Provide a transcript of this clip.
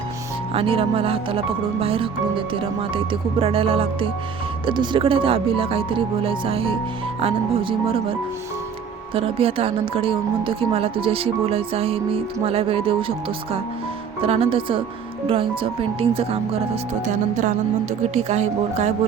आणि रमाला हाताला पकडून बाहेर हकलून देते. रमा आता इथे खूप रडायला लागते. तर दुसरीकडे आता अभिला काहीतरी बोलायचं आहे आनंद भाऊजींबरोबर. तर अभि आता आनंदकडे येऊन म्हणतो की मला तुझ्याशी बोलायचं आहे, मी तुम्हाला वेळ देऊ शकतोस का? तर आनंद त्याचं ड्रॉइंगचं पेंटिंगचं काम करत असतो. त्यानंतर आनंद म्हणतो की ठीक आहे बोल, काय बोल.